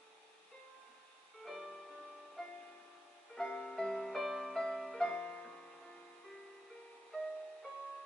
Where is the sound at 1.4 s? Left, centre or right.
Centre.